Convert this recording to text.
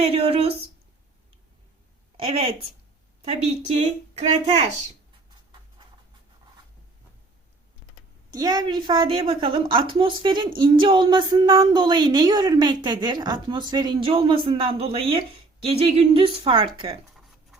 Veriyoruz? Evet, tabii ki krater. Diğer bir ifadeye bakalım. Atmosferin ince olmasından dolayı ne görülmektedir? Atmosferin ince olmasından dolayı gece gündüz farkı.